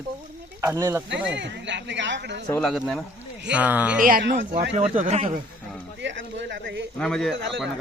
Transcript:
आणले लागतो ना, चव लागत नाही ना. हा. वाफेवरती होतं ना सगळं. नाही, म्हणजे आपण.